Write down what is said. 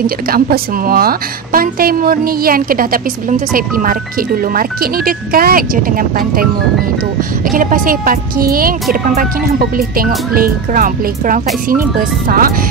Tunjuk dekat hampa semua Pantai Murni Yan Kedah. Tapi sebelum tu saya pergi market dulu. Market ni dekat je dengan Pantai Murni tu. Okey, lepas saya parking, ke depan parking ni hampa boleh tengok playground. Playground kat sini besar.